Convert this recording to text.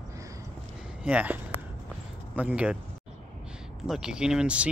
Yeah, looking good. Look, you can even see